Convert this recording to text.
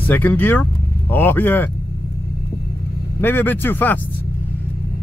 Second gear. Oh yeah. Maybe a bit too fast.